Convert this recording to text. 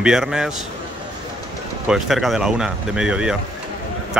Viernes, pues cerca de la 1 de mediodía.